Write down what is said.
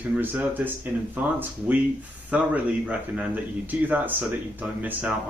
You can reserve this in advance. We thoroughly recommend that you do that so that you don't miss out.